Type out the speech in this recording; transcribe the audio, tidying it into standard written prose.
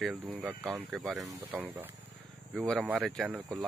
Detail दूंगा, काम के बारे में बताऊंगा। व्यूअर हमारे चैनल को।